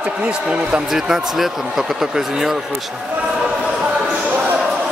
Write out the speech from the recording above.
Технист, но ему там 19 лет, он только-только из юниоров вышел.